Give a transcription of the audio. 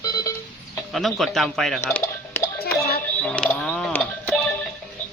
เราต้องกดตามไฟเหรอครับ ใช่ครับ อ๋อ